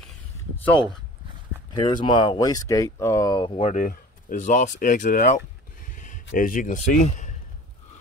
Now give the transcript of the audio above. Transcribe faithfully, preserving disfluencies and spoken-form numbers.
So here's my wastegate, uh, where the exhaust exited out. As you can see,